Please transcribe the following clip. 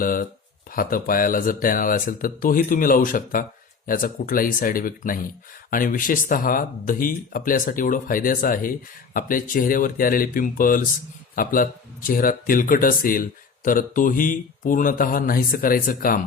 हातापायाला जर टॅन आला असेल तर तोही तुम्ही लावू शकता, याचा कुठलाही साईड इफेक्ट नाही. आणि विशेषतः दही आपल्यासाठी एवढं फायद्याचं आहे, आपल्या चेहऱ्यावरती आलेले पिंपल्स, आपला चेहरा तेलकट असेल तर तोही पूर्णतः नाहीसं करायचं काम.